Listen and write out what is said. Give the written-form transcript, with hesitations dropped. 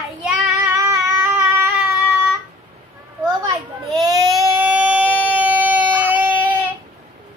ও ভাই রে।